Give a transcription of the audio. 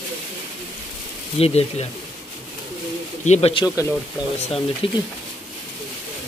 ये देख लें आप, ये बच्चों का लोड पड़ा हुआ है सामने, ठीक है।